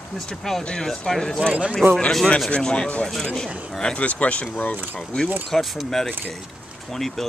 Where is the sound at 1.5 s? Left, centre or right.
Right.